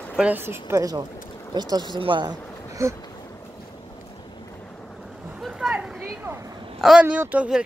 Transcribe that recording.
Parece os pés, ó. Parece que estás a fazer uma. Goodbye, Rodrigo. Olha, Nilton, a ver.